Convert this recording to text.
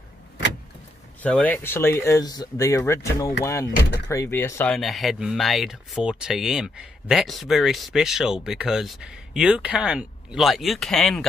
So it actually is the original one that the previous owner had made for TM. That's very special because you can't, like, you can go